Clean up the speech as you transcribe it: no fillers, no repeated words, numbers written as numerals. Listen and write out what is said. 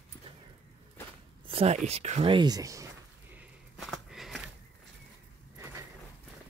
That is crazy.